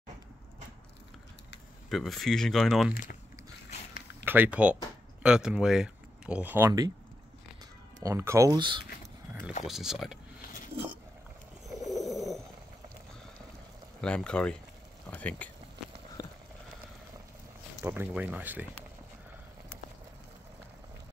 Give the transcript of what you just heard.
Bit of a fusion going on. Clay pot, earthenware or handi on coals. And look what's inside. Lamb curry, I think. Bubbling away nicely.